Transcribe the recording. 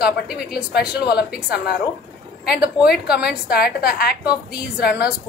కాబట్టి వీటిని special Olympics అన్నారు. And the poet comments that the act of these runners.